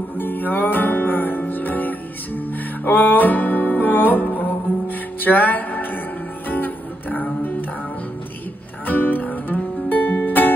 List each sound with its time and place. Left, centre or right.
0.2 s music: left
8.8 s music: left